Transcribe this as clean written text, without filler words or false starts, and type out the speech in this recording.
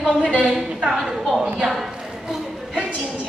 讲彼个当彼个布米仔，彼真正。